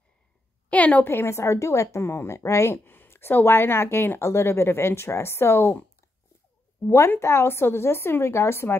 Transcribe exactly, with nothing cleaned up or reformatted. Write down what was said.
And no payments are due at the moment, right? So why not gain a little bit of interest? So one thousand, so just in regards to my